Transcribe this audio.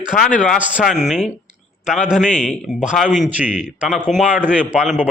కాని రాష్ట్రాన్ని తనదని భావించి తన కుమారుడితే.